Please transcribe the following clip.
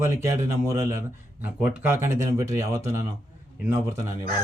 ಕೇಳ್ರಿ ನಮ್ಮೂರಲ್ಲಿ, ನಾನು ಕೊಟ್ಟು ಕಳ್ಕೊಂಡಿದ್ದೇನೆ ಬಿಟ್ಟರೆ ಯಾವತ್ತೂ ನಾನು ಇನ್ನೊಬ್ರ ನಾನು.